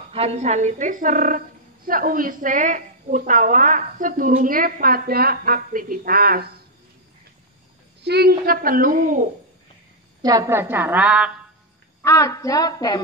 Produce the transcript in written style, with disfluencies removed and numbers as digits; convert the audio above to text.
hand sanitizer seuwise utawa sedurunge pada aktivitas. Sing ketelu, jaga jarak, aja.